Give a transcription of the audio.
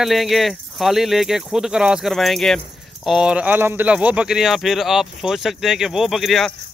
लेंगे, खाली लेके खुद क्रॉस करवाएंगे और अल्हम्दुलिल्लाह वो बकरियां फिर आप सोच सकते हैं कि वो बकरियां।